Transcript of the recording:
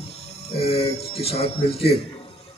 के साथ मिलकर।